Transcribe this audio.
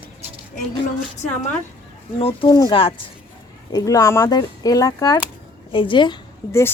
এইগুলো হচ্ছে আমার নতুন গাছ, এগুলো আমাদের এলাকার এই যে দেশ।